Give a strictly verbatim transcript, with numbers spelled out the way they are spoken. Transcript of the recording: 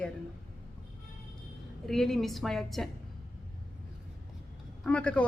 ആയിരുന്നു. Really miss my അച്ഛൻ. നമുക്കൊക്കെ.